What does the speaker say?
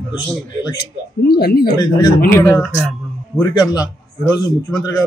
Election. ఊరికల్లా ఈరోజు ముఖ్యమంత్రి గారు.